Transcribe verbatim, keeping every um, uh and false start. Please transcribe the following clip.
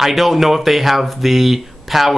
I don't know if they have the power.